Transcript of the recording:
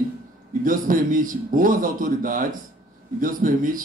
E Deus permite boas autoridades, e Deus permite